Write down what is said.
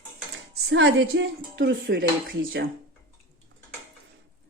Sadece duru suyla yıkayacağım.